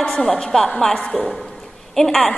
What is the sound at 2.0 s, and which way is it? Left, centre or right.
Speech, centre.